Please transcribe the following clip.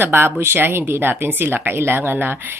Sa baboy siya, hindi natin sila kailangan na.